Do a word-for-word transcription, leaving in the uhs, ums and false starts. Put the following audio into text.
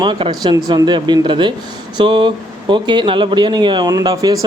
Corrections வந்து அப்படின்றது. So okay, நல்லபடியாக நீங்கள் one and half years.